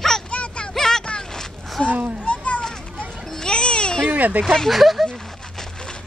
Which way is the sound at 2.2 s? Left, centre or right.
Left.